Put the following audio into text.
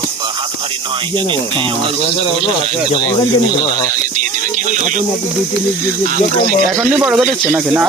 এখন বড় করে দিচ্ছে নাকি না?